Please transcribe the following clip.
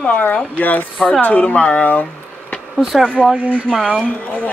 Tomorrow. Yes, part 2 tomorrow. We'll start vlogging tomorrow.